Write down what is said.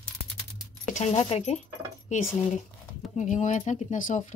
ठंडा करके पीस लेंगे। भिगोया था, कितना सॉफ्ट।